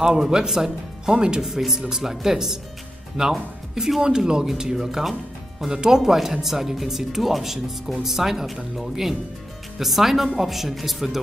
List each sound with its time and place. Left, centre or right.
0.0 s speech: centre
4.7 s speech: centre